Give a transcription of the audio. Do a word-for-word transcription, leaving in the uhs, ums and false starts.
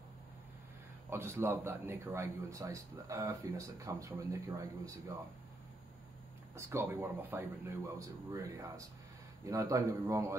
I just love that Nicaraguan taste, the earthiness that comes from a Nicaraguan cigar. It's got to be one of my favourite New Worlds, it really has. You know, don't get me wrong, I